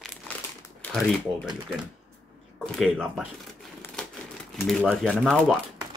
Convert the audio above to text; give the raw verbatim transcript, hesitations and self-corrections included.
Haribolta, joten kokeillaanpas, millaisia nämä ovat.